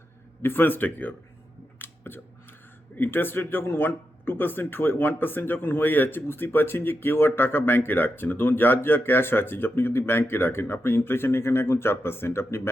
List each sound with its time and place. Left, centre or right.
0.4 s speech: left